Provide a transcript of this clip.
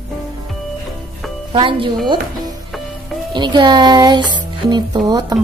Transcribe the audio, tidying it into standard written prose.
Lanjut, ini guys, ini tuh.